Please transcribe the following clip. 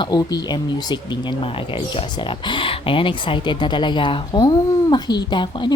OPM music din yan, mga ka-Josarap. Ayan, excited na talaga akong makita kung ano.